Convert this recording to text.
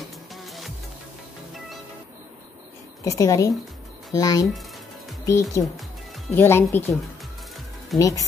त्यस्तै गरी line PQ, यो line PQ makes.